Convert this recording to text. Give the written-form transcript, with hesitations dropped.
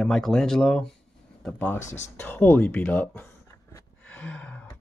Michelangelo. The box is totally beat up.